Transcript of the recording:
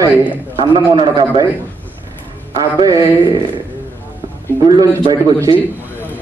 అందంగా ఉన్నాడు ఒక అబ్బాయి. ఆ అబ్బాయి గుళ్ళోంచి బయటకు వచ్చి.